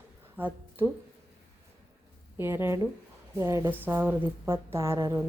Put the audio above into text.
10/2/2026ರಂದು.